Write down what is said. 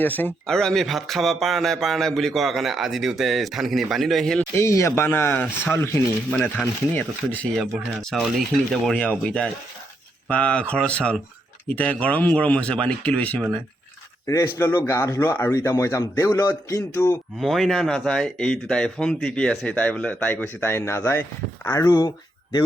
আছে। আৰু আমি ভাত খাব পৰা নাই, পৰা নাই বুলি কোৱাৰ কাৰণে আজি দেউতাই ধানখিনি বান্ধি লৈ আহিল। এইয়া বানা চাউলখিনি, মানে ধানখিনি ইয়াতে থৈ দিছে। ইয়া বঢ়িয়া চাউল, এইখিনি এতিয়া বঢ়িয়া হ'ব। এতিয়া বা ঘৰৰ চাউল এতিয়া গৰম গৰম হৈছে, বানিকি লৈছে মানে। ৰেষ্ট ল'লোঁ, গা ধুলোঁ আৰু এতিয়া মই যাম দেউলত। কিন্তু মইনা নাযায়। এইটো তাই ফোন টিপি আছে। তাই বোলে, তাই কৈছে তাই নাযায় আৰু।